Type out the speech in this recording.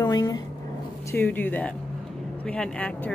Going to do that. So we had an actor.